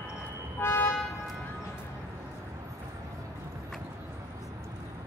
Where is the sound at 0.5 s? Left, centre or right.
Left.